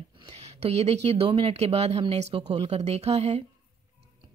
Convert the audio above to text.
तो ये देखिए 2 मिनट के बाद हमने इसको खोल कर देखा है।